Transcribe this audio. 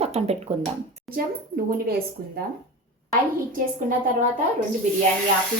పక్కన పెట్టుకుందాం. కొంచెం నూనె వేసుకుందాం. ఆయిల్ హీట్ చేసుకున్న తర్వాత 2 బిర్యానీ ఆకులు.